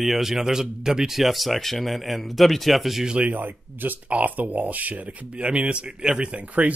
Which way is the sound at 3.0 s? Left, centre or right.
Right.